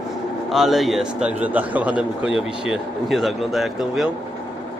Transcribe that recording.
Ale jest, także dachowanemu koniowi się nie zagląda, jak to mówią.